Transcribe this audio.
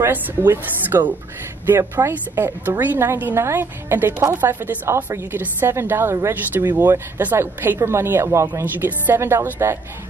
Press with Scope. They're priced at $3.99 and they qualify for this offer. You get a $7 register reward. That's like paper money at Walgreens. You get $7 back.